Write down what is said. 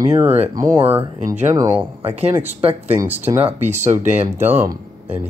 Mirror it more in general, I can't expect things to not be so damn dumb. And